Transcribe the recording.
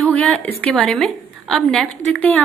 हो गया इसके बारे में। अब नेक्स्ट देखते हैं।